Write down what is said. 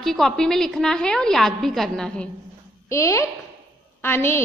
की कॉपी में लिखना है और याद भी करना है। एक अनेक।